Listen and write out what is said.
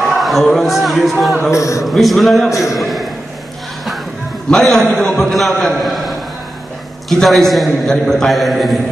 Orang serius ulang tahun. Tapi sebenarnya okey. Marilah kita memperkenalkan gitaris yang dari Thailand ini.